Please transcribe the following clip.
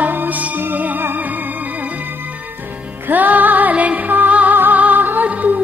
下，可怜他。